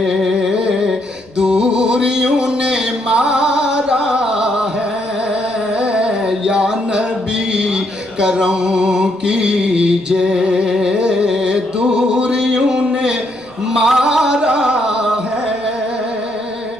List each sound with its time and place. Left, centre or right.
0.1 s music: centre
1.4 s music: right
5.8 s music: right
6.4 s a sound: right
7.5 s music: right